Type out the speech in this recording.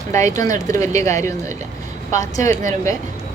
ഡയറ്റൊന്നും എടുത്തിട്ട് വലിയ കാര്യമൊന്നുമില്ല. അപ്പോൾ അച്ഛൻ വരുന്നതിന് മുമ്പേ.